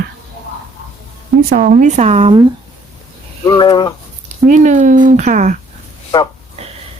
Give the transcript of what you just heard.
มีสองมีสาม มีหนึ่ง มีหนึ่งค่ะ ครับ